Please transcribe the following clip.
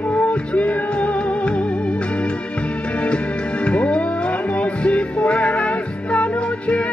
Mucho, como si fuera esta noche.